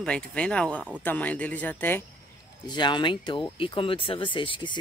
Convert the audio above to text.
Bem, tá vendo? O tamanho dele já até já aumentou. E como eu disse a vocês, que se